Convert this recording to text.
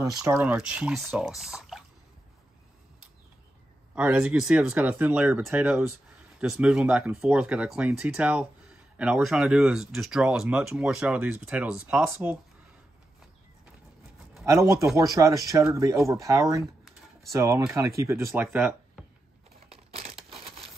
We're gonna start on our cheese sauce. All right, as you can see, I've just got a thin layer of potatoes, just moving them back and forth, got a clean tea towel. And all we're trying to do is just draw as much moisture out of these potatoes as possible. I don't want the horseradish cheddar to be overpowering, so I'm gonna kind of keep it just like that.